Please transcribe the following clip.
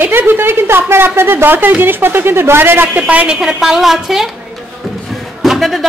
এটার ভিতরে কিন্তু আপনারা আপনাদের দরকারি জিনিসপত্র কিন্তু ড্রয়ারে রাখতে পারেন। এখানে পাল্লা আছে, আপনাদের।